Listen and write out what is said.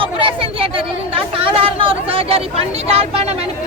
Operation theatre இருந்தா சாதாரண ஒரு சர்ஜரி பண்ணி யாழ்ப்பாணம் அனுப்பி.